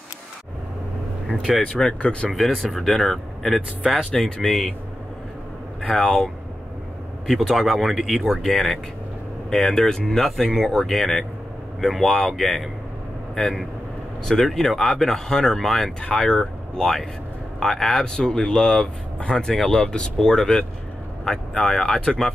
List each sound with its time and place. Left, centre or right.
2.0 s speech: left
2.3 s speech: centre
5.9 s speech: centre
9.5 s speech: centre
19.5 s speech: centre
21.2 s speech: centre